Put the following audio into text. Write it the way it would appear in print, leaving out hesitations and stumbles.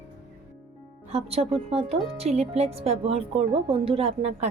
Half চামচ মতো chilli flakes ব্যবহার করব। বন্ধুরা, আপনার।